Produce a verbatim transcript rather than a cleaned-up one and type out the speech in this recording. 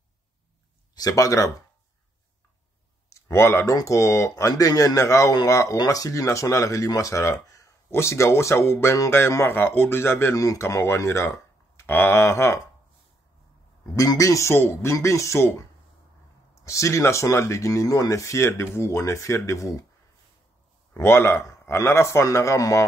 C'est pas grave. Voilà, donc euh, ande nye nega on ga on ga Syli national reli masara. O siga wo sa wo benga maga eau de javel nun kama wanira. Ah ah. Gbingbin so, gbingbin so. Syli national de Guinée, nous on est fiers de vous, on est fiers de vous. Voilà. Anara fan naga ma.